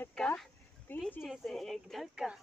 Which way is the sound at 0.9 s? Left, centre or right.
Left.